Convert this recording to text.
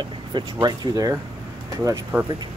Fits right through there, so that's perfect.